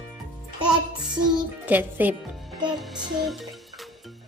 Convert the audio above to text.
80 70 70.